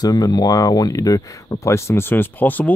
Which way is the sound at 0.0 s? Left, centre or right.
Left.